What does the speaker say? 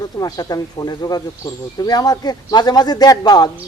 তোমার সাথে আমি ফোনে যোগাযোগ করব, তুমি আমাকে মাঝে মাঝে দেখবা।